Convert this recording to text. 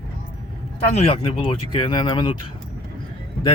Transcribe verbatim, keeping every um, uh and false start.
Та ну як не було, тільки, наверное, минут.